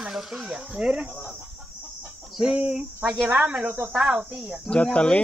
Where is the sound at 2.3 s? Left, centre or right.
Centre.